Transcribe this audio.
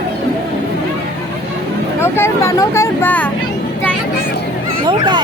নৌকায় উঠবা, নৌকায় উঠবা, নৌকায়।